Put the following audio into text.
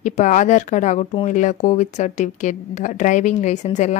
இப்போ ஆதார் கார்டு ஆகட்டும், இல்லை Covid certificate, driving licence எல்லாம்.